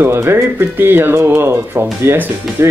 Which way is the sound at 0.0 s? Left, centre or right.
Right.